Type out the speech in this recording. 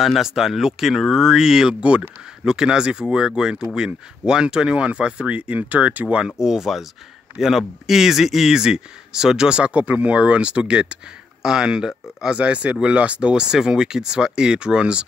Understand? Looking real good. Looking as if we were going to win. 121 for 3 in 31 overs. You know, easy, easy. So just a couple more runs to get. And as I said, we lost those 7 wickets for 8 runs.